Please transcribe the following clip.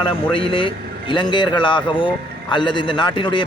முறையிலே இலங்கையர்களாகவோ அல்லது இந்த நாட்டினுடைய